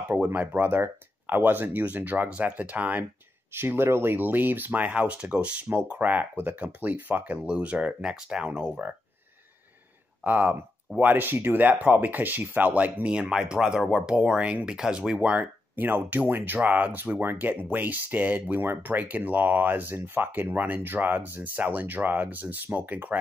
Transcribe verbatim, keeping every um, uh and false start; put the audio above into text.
With my brother. I wasn't using drugs at the time. She literally leaves my house to go smoke crack with a complete fucking loser next town over. Um, why does she do that? Probably because she felt like me and my brother were boring because we weren't, you know, doing drugs. We weren't getting wasted. We weren't breaking laws and fucking running drugs and selling drugs and smoking crack.